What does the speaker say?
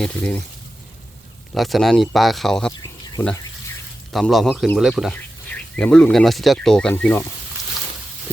ทีนี้ ลักษณะนี้ปลาเขาครับพุ่นนะ ตามรอบเขาขึ้นไปเลยพุ่นนะ เดี๋ยวมาลุ้นกันว่าสิจักโตกันพี่น้อง